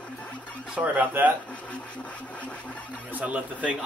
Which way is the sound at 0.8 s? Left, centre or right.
Right.